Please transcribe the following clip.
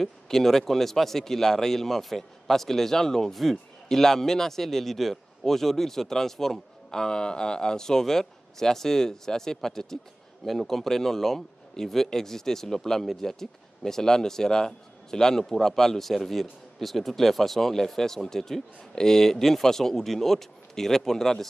Qui ne reconnaissent pas ce qu'il a réellement fait. Parce que les gens l'ont vu. Il a menacé les leaders. Aujourd'hui, il se transforme en sauveur. C'est assez pathétique, mais nous comprenons l'homme. Il veut exister sur le plan médiatique, mais cela ne pourra pas le servir, puisque de toutes les façons, les faits sont têtus. Et d'une façon ou d'une autre, il répondra de